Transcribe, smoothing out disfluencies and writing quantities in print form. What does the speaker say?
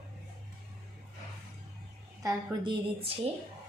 তারপর দিয়ে দিচ্ছি।